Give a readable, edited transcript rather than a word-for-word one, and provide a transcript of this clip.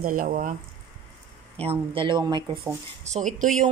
Dalawa. Yung dalawang microphone. So, ito yung